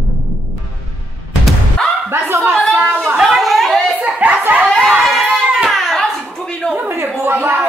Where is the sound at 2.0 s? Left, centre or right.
Right.